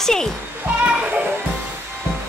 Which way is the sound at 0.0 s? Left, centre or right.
Centre.